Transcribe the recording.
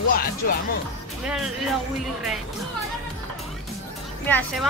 Guacho, vamos. Mira los Willyrex. Mira, se va.